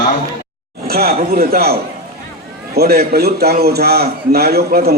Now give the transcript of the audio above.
ข้าพระพุทธเจ้า พลเอกประยุทธ์จันทร์โอชา นายกรัฐม